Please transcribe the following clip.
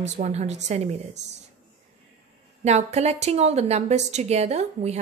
100 centimeters. Now collecting all the numbers together, we